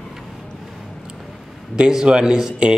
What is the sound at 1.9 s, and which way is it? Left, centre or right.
Speech, centre.